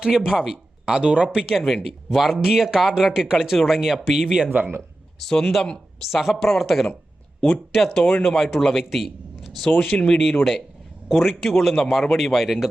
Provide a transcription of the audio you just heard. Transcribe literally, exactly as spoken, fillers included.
രാഷ്ട്രീയ ഭാവി അത് ഉറപ്പിക്കാൻ വേണ്ടി വർഗീയ കാർഡിറക്കി കളിച്ചു തുടങ്ങിയ പി വി അൻവറിന് സ്വന്തം സഹപ്രവർത്തകനും ഉറ്റ തോഴനുമായിട്ടുള്ള വ്യക്തി സോഷ്യൽ മീഡിയയിലൂടെ കുറിക്കുകൊള്ളുന്ന മറുപടിയുമായി രംഗത്ത്.